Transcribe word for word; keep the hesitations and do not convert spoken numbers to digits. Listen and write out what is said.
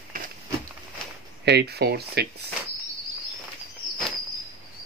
eight four six.